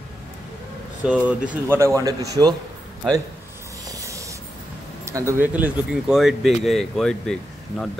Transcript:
So this is what I wanted to show, है। And the vehicle is looking quite big, eh? Quite big, not.